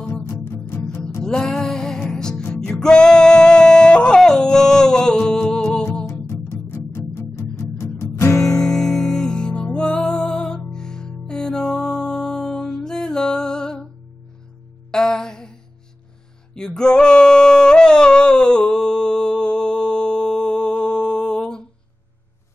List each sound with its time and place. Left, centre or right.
0.2 s music: left
1.2 s music: centre
2.5 s singing: centre
6.0 s music: left
8.5 s music: centre
14.9 s music: centre
16.5 s singing: centre